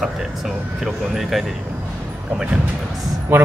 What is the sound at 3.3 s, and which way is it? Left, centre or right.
Speech, right.